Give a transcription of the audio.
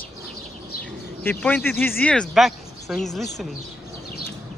He pointed his ears back, so he's listening.